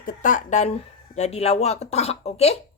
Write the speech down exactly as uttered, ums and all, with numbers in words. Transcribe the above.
Ke tak dan jadi lawa ke tak, okey?